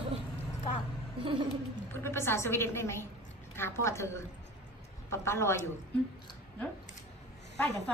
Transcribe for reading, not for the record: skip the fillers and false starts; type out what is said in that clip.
พูดเป็นภาษาสวีเดนได้ไหม หาพ่อเธอ ป๊าป๊ารออยู่ ป้าจะ